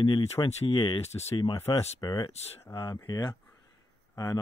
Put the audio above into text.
Nearly 20 years to see my first spirits here, and